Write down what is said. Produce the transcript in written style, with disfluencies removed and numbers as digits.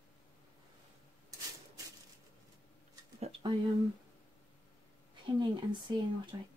But I am pinning and seeing what I